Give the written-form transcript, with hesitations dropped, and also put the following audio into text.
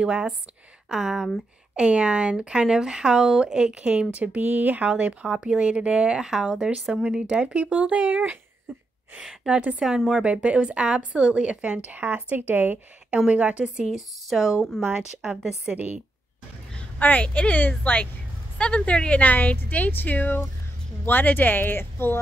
West, and kind of how it came to be, how they populated it, how there's so many dead people there. Not to sound morbid, but it was absolutely a fantastic day, and we got to see so much of the city. All right, it is like 7:30 at night, day two. What a day, full